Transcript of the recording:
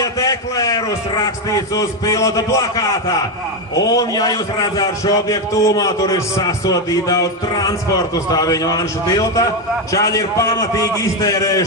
Eklērus rakstīts uz pilota plakātā. Un, ja jūs redzat šo objektu tūmā, tur ir sasodīti daudz transportu, stāv viņu Anšu tilta. Čaļi ir pamatīgi iztērējuši.